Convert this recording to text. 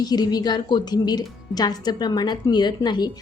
हिरवीगार कोथिंबीर जास्त प्रमाणात मिळत नाही.